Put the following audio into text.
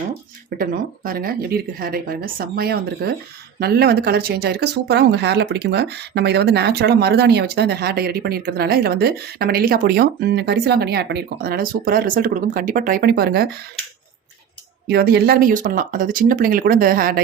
விட்டுறணும். பாருங்கள் எப்படி இருக்குது ஹேர் டை பாருங்கள், செம்மையாக வந்திருக்கு. நல்லா வந்து கலர் சேஞ்ச் ஆயிருக்கு. சூப்பராக உங்கள் ஹேரில் பிடிக்குங்க. நம்ம இதை வந்து நேச்சுரலாக மருதாணியை வச்சு தான் இந்த hair dye ready பண்ணியிருக்கிறதுனால இதில் வந்து நம்ம நெல்லிக்காய் பொடியும் கரிசலாங்கண்ணியும் ஆட் பண்ணியிருக்கோம். அதனால் சூப்பராக ரிசல்ட் கொடுக்கும். கண்டிப்பாக ட்ரை பண்ணி பாருங்கள். இது வந்து எல்லாருமே யூஸ் பண்ணலாம். அதாவது சின்ன பிள்ளைங்களுக்கு கூட இந்த ஹேர் டை.